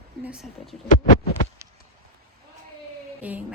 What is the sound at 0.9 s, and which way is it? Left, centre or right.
Heart sounds, left.